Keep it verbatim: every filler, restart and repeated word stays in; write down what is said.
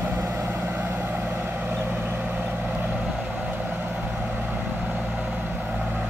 (no speech)